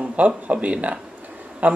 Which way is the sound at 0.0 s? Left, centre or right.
Right.